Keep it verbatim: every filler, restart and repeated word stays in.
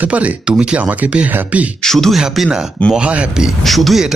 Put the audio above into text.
পারে? তুমি কি আমাকে পেয়ে হ্যাপি? শুধু হ্যাপি না, মহা হ্যাপি। শুধু এটা।